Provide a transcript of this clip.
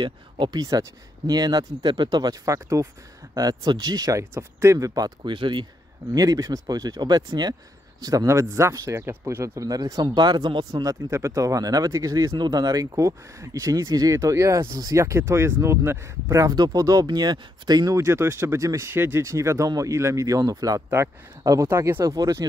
Opisać, nie nadinterpretować faktów, co dzisiaj, co w tym wypadku, jeżeli mielibyśmy spojrzeć obecnie, czy tam nawet zawsze, jak ja spojrzę sobie na rynek, są bardzo mocno nadinterpretowane. Nawet jeżeli jest nuda na rynku i się nic nie dzieje, to Jezus, jakie to jest nudne. Prawdopodobnie w tej nudzie to jeszcze będziemy siedzieć nie wiadomo ile milionów lat, tak? Albo tak jest euforycznie.